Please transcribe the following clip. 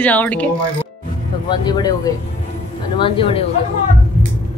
जाओ उड़ के। भगवान जी बड़े हो गए, हनुमान जी बड़े हो गए।